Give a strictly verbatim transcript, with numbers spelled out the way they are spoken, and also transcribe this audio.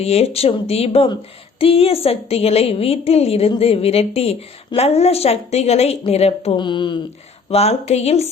ஏற்றும் தீபம் தீய சக்திகளை வீட்டில் இருந்து விரட்டி நல்ல சக்திகளை நிரப்பும். வாழ்க்கையில்.